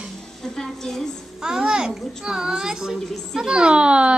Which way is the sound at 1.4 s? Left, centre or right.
Centre.